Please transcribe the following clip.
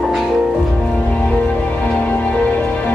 (no speech)